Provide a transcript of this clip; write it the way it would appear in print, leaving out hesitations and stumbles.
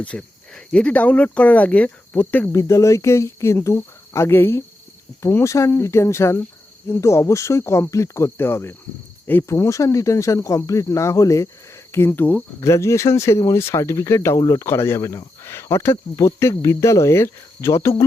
এটি ডাউনলোড করার আগে প্রত্যেক বিদ্যালয়কেই কিন্তু আগেই প্রমোশন রিটেনশান কিন্তু অবশ্যই কমপ্লিট করতে হবে। এই promotion retention complete না হলে কিন্তু গ্র্যাজুয়েশন সেরিমনির সার্টিফিকেট ডাউনলোড করা যাবে না। অর্থাৎ প্রত্যেক বিদ্যালয়ের যতগুলো